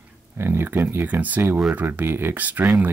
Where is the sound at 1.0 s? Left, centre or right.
Right.